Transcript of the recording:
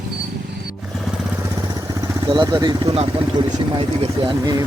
चला तर इथून आपण थोडीशी माहिती घेतली आणि.